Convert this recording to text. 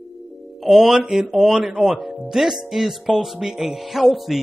On and on and on. This is supposed to be a healthy